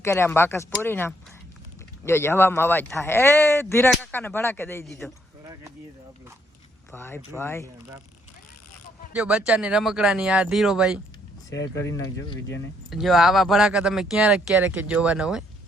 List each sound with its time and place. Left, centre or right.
0.0 s speech: centre
6.9 s speech: centre
9.1 s speech: centre
11.5 s speech: left
11.9 s speech: centre
12.9 s speech: centre